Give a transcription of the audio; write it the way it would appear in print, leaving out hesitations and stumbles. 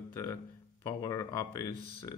The power up is